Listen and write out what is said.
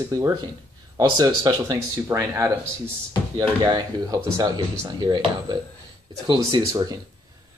Working. Also, special thanks to Brian Adams. He's the other guy who helped us out here. He's not here right now, but it's cool to see this working.